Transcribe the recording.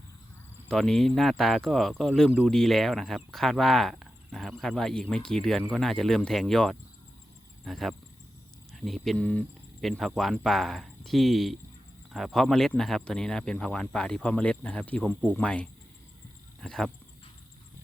ตอนนี้หน้าตาก็เริ่มดูดีแล้วนะครับ คาดว่านะครับคาดว่าอีกไม่กี่เดือนก็น่าจะเริ่มแทงยอด นะครับ อันนี้เป็นผักหวานป่าที่ เพาะเมล็ดนะครับ ตัวนี้นะเป็นผักหวานป่าที่เพาะเมล็ดนะครับ ที่ผมปลูกใหม่ นะครับ